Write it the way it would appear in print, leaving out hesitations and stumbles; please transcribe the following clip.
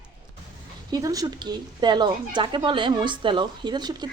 হিদল শুটকি তেলো, যাকে বলে মহিষ তেলো, হিদল শুটকি।